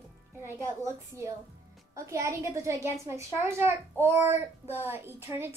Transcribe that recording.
And I got Luxio. Okay, I didn't get the Gigantamax Charizard or the Eternity.